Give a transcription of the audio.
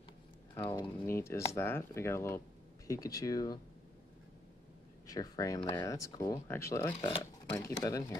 How neat is that? We got a little Pikachu picture frame there. That's cool. Actually, I like that. Might keep that in here.